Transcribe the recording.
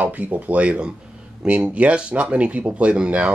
people play them. I mean, yes, not many people play them now.